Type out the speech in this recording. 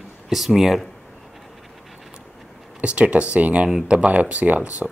smear status seeing and the biopsy also.